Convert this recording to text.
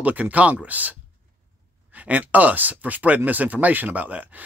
Republican Congress and us for spreading misinformation about that.